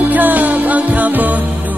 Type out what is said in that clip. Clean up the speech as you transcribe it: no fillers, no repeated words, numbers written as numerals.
Angkab.